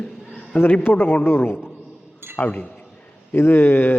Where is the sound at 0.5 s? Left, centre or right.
Left.